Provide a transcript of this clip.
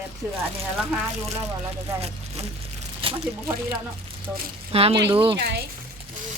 เสื้ออันนี้เราหาอยู่แล้วว่าเราจะได้ มันสิบ่พอดีแล้วเนาะตัวนี้ หามึงดู มีได